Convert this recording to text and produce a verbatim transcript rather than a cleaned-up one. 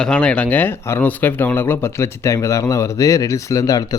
அழகான இடங்க. அறநூறு ஸ்கொயர் ஃபீட் வாங்கினா கூட பத்து லட்சத்தி ஐம்பதாயிரம் தான் வருது. ரெட்ஹில்ஸ்லேருந்து அடுத்த.